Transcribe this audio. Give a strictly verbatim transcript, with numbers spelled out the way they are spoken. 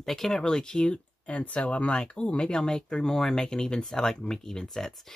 They came out really cute. And so I'm like, oh, maybe I'll make three more and make an even set. I like to make even sets.